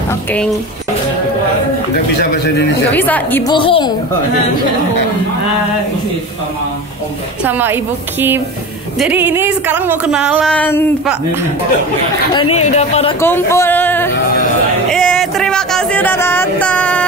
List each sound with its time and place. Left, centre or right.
2.9 s speech: centre
3.5 s speech: left
7.4 s a woman's voice: centre
12.4 s speech: left
13.2 s speech: centre
14.9 s a sound: centre